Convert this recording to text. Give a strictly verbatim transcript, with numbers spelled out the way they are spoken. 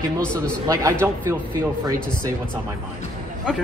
In most of this, like, I don't feel feel afraid to say what's on my mind. Okay.